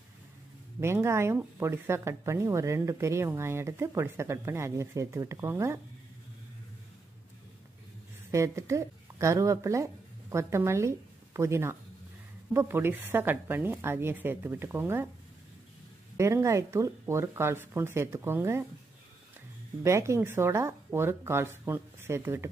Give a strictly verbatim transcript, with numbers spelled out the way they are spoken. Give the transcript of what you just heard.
வெங்காயம் பொடிசாக கட் பண்ணி ஒரு ரெண்டு பெரிய வெங்காயம் எடுத்து பொடிசாக கட் பண்ணி அதையும் சேர்த்து விட்டுக்கோங்க. சேர்த்துட்டு கருவேப்பிலை, கொத்தமல்லி, புதினா ரொம்ப பொடிசாக கட் பண்ணி அதையும் சேர்த்து விட்டுக்கோங்க. பெருங்காயத்தூள் ஒரு கால் ஸ்பூன் சேர்த்துக்கோங்க. பேக்கிங் சோடா ஒரு கால் ஸ்பூன் சேர்த்து விட்டு.